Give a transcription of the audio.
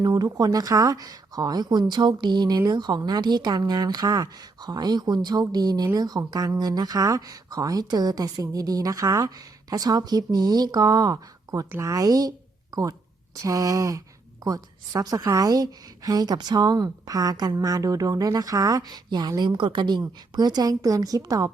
นูทุกคนนะคะ ขอให้คุณโชคดีในเรื่องของหน้าที่การงานค่ะ ขอให้คุณโชคดีในเรื่องของการเงินนะคะ ขอให้เจอแต่สิ่งดีๆนะคะ ถ้าชอบคลิปนี้ก็กดไลค์ กดแชร์ กด Subscribe ให้กับช่องพากันมาดูดวงด้วยนะคะ อย่าลืมกดกระดิ่งเพื่อแจ้งเตือนคลิปต่อ